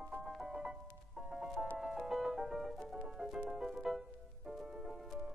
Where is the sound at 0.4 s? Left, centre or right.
Centre.